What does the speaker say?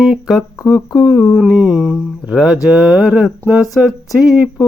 కక్కుకుని Rajaratna సచ్చిపో.